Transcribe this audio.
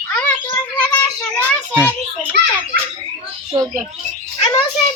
আমার তোমার। হ্যাঁ।